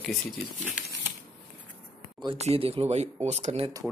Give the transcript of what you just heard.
किसी चीज़ की। ये देख लो भाई, ऑस्कर ने थोड़ी।